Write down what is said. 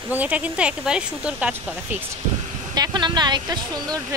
এবং এটা কিন্তু একেবারে সুতোর কাজ করা ফিক্সড। তো এখন আমরা আরেকটা সুন্দর।